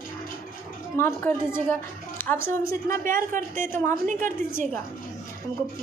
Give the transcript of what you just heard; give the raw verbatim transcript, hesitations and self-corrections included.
माफ़ कर दीजिएगा। आप सब हमसे इतना प्यार करते हैं तो माफ़ नहीं कर दीजिएगा हमको।